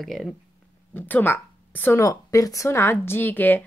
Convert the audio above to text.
Che, insomma, sono personaggi che